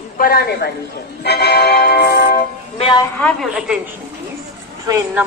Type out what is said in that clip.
पर आने वाली है। May I have your attention please? Train number.